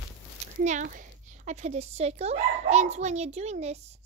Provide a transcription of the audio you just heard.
Now, I put a circle, and when you're doing this,